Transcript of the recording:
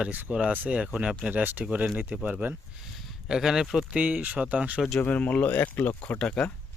করা আছে, এখনই আপনি রেজিস্ট্রি করে নিতে পারবেন। এখানে প্রতি শতাংশ জমির মূল্য 1 লক্ষ টাকা।